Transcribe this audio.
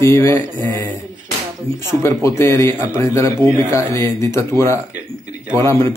Superpoteri al Presidente della Repubblica e dittatura, programma.